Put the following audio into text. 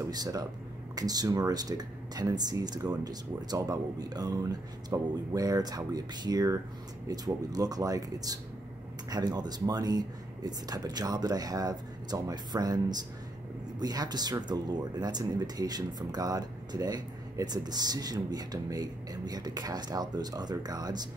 That we set up, consumeristic tendencies to go and just, it's all about what we own, it's about what we wear, it's how we appear, it's what we look like, it's having all this money, it's the type of job that I have, it's all my friends. We have to serve the Lord, and that's an invitation from God today. It's a decision we have to make, and we have to cast out those other gods.